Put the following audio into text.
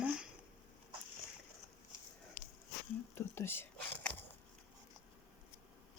Тут ось.